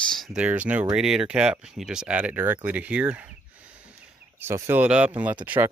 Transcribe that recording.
There's no radiator cap. You just add it directly to here. So fill it up and let the truck